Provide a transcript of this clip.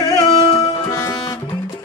O.